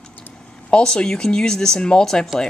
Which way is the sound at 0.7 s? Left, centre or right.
Centre.